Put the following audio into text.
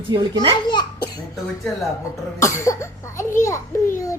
വിളിക്കുന്നേ. പുട്ടുകുച്ചല്ല, putter piece.